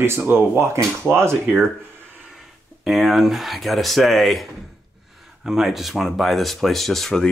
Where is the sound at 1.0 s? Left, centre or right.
Right.